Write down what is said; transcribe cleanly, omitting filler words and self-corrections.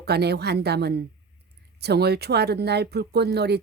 간의 환담은 정월 초하룻날 불꽃놀이.